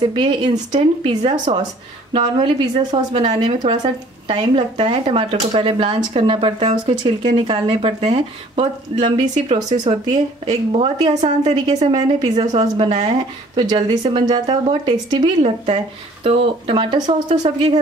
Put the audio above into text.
Recipe है instant pizza sauce. Normally pizza sauce बनाने में थोड़ा सा टाइम लगता है, टमाटर को पहले ब्लांच करना पड़ता है, उसके छिलके निकालने पड़ते हैं, बहुत लंबी सी प्रोसेस होती है। एक बहुत ही आसान तरीके से मैंने पिज़्ज़ा सॉस बनाया है तो जल्दी से बन जाता है और बहुत टेस्टी भी लगता है। तो टमाटर सॉस तो सबके घर